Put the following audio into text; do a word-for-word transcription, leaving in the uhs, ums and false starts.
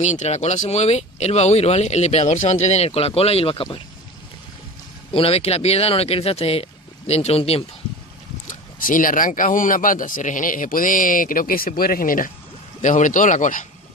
Mientras la cola se mueve, él va a huir, ¿vale? El depredador se va a entretener con la cola y él va a escapar. Una vez que la pierda, no le crece hasta dentro de un tiempo. Si le arrancas una pata, se regenera, se puede, creo que se puede regenerar, pero sobre todo la cola.